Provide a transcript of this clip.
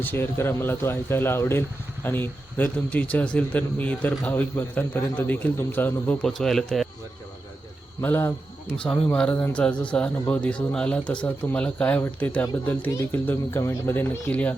Share करा, मला तो ऐकायला आवडेल. आणि जर तुमची इच्छा असेल तर मी इतर भाविक भक्तांपर्यंत देखील तुमचा अनुभव पोचवायला तयार. मला स्वामी महाराजांचा जसा अनुभव दिसून आला तसा तुम्हाला काय वाटते त्याबद्दल ते देखील तुम्ही कमेंटमध्ये नक्की लिहा.